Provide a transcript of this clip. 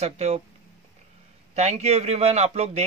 सकते हो। Thank you everyone, आप लोग देख।